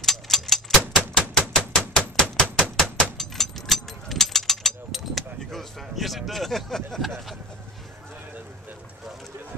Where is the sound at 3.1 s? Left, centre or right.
Centre.